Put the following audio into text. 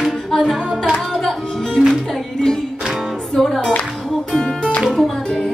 あなたがいる限り空は青くどこまで。